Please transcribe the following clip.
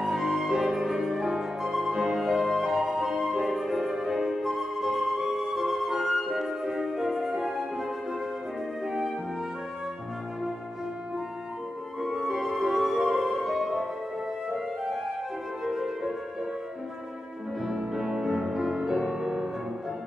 (no speech)